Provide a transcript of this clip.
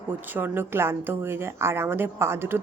প্রচণ্ড ক্লান্ত হয়ে যায়। আর আমাদের পা দুটো।